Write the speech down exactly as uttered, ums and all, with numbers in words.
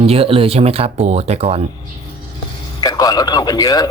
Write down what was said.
เยอะเลยใช่ไหมครับปู่แต่ก่อน แต่ก่อนก็ถูกกันเยอะ